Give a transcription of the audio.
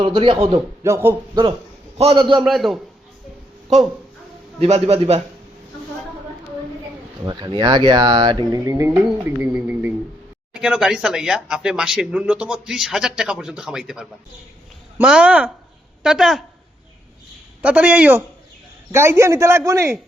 ধরিয়া খাও দাও, যাও খাও, ধরো খাও দাদু, আমরা দাও খাও, দিবা দিবা দিবা। তোমার খানি আ গিয়া, ding ding ding ding ding ding ding ding ding ding. কেন গাড়ি চালাইয়া আপনি মাসে ন্যূনতম 30,000 টাকা পর্যন্ত কামাইতে পারবেন। মা টাটা, তাড়াতাড়ি আইও, গাই দিয়া নিতে লাগবো নি।